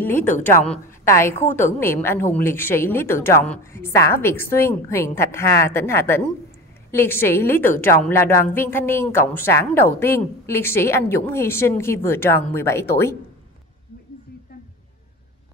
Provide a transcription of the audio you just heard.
Lý Tự Trọng tại khu tưởng niệm anh hùng liệt sĩ Lý Tự Trọng, xã Việt Xuyên, huyện Thạch Hà, tỉnh Hà Tĩnh. Liệt sĩ Lý Tự Trọng là đoàn viên thanh niên cộng sản đầu tiên, liệt sĩ anh dũng hy sinh khi vừa tròn 17 tuổi.